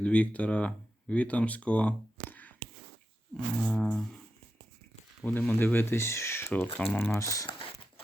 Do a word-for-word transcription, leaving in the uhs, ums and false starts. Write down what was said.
Віктора Вітамського. Е, Будемо дивитись, що там у нас.